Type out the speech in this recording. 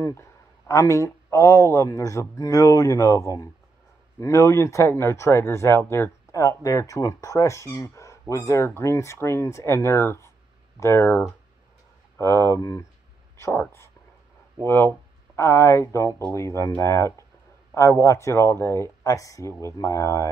I mean, all of them. There's a million of them. Million TechnoTraders out there to impress you with their green screens and their charts. Well, I don't believe in that. I watch it all day. I see it with my eyes.